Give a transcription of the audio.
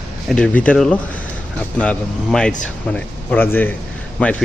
এটার ভিতরে হলো আপনার মাইর, মানে ওরা যে মাইর।